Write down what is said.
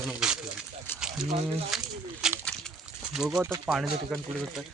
आणि बघू आता पाण्याचं ठिकाण कुठे भेटतं.